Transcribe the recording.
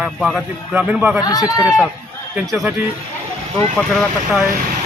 भागातील, ग्रामीण भागातील शेतकरी येतात, त्यांच्यासाठी तो पत्र्याचा कट्टा आहे.